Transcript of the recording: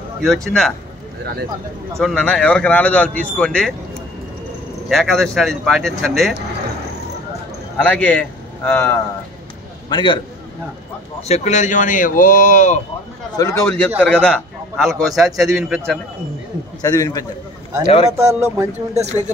ఇది వచ్చిందా? చూడండి అన్న, ఎవరికి రాలేదో వాళ్ళు తీసుకోండి. ఏకాదశి నాడు ఇది పాటించండి. అలాగే మణిగారు సెక్యులరిజం అని ఓ సొలు కబుర్లు చెప్తారు కదా, వాళ్ళకి ఒకసారి చదివి వినిపించండి, చదివి వినిపించండి. అన్ని మతాల్లో మంచి ఉంటే.